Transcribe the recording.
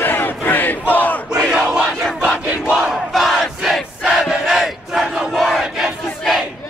2, 3, 4, we don't want your fucking war. 5, 6, 7, 8, turn the war against the state.